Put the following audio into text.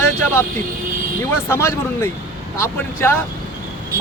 बाबतीत निव्वळ समाज म्हणून नाही, आपण ज्या